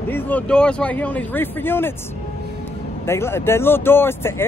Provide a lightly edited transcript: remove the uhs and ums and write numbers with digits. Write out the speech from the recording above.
These little doors right here on these reefer units, they little doors to